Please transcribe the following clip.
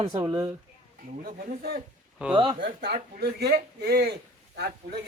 सवलं. एवढं बनच आहे. हो. जर ताट फुलंच घे, ए ताट फुलं.